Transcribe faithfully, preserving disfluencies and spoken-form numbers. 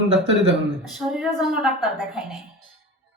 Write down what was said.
ডাক্তারই দেখান নাই? শরীরের জন্য ডাক্তার দেখাই নাই।